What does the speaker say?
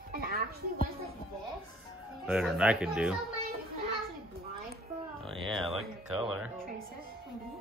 And actually went like this. Better than I could do. Oh yeah, I like the color. Trace it.